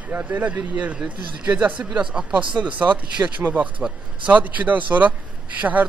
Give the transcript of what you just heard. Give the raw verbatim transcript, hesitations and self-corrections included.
Yəni belə bir yerdir. Düzdür, gecəsi biraz apaslıdır. Saat ikiyə kimi vaxt var. Saat ikidən sonra şəhər.